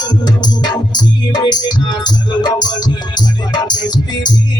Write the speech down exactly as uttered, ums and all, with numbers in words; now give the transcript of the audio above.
నీవే నా సర్వమని పరితపిస్తిని.